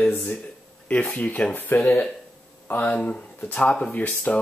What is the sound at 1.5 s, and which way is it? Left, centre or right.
Speech, left.